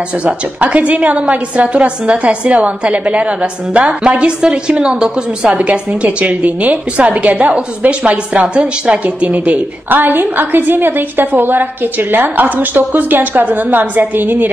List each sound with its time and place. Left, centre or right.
0.2 s a woman's voice: right
5.6 s a woman's voice: right